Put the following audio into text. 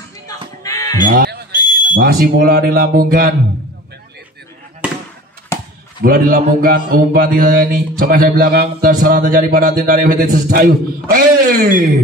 Ya, masih bola dilambungkan. Bola dilambungkan, umpan tidak ini. Coba saya belakang, terserang terjadi pada tim dari VT Secayu.